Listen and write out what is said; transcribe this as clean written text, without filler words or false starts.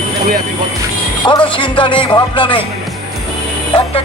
কোনো চিন্তা নেই, ভাবনা নেই। একটা।